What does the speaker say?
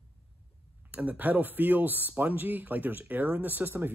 And the pedal feels spongy, like there's air in the system. If